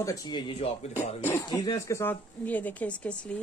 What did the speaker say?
बहुत अच्छी है ये जो आपको दिखा रहा हूँ। स्लीव है इसके साथ। ये देखिए इसके स्लीव।